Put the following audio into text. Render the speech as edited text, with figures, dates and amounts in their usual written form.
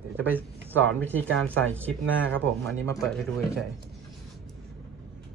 เดี๋ยวจะไปสอนวิธีการใส่คลิปหน้าครับผม อันนี้มาเปิดให้ดูเฉยๆ